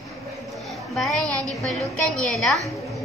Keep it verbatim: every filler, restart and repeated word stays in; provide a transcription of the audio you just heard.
Bahan yang diperlukan ialah